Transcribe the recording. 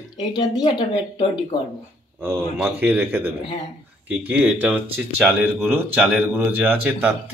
এইটা দিয়ে একটা তৈরি করবো। ও, মাখিয়ে রেখে দেবে। হ্যাঁ। কি কি? এটা হচ্ছে চালের গুঁড়ো, চালের গুঁড়ো যা আছে তার।